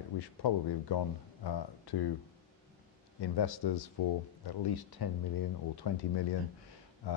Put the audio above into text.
We should probably have gone to investors for at least 10 million or 20 million.